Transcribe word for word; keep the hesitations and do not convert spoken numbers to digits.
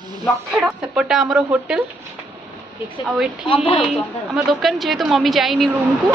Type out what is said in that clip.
ଲକ୍ଷେ। ସେପଟା ଆମର ହୋଟେଲ ଆଉ ଏଠି ଆମ ଦୋକାନ। ଯେହେତୁ ମମି ଯାଇନି ରୁମକୁ।